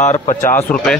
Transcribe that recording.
50 रुपये।